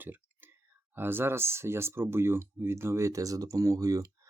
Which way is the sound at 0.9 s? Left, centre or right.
Right.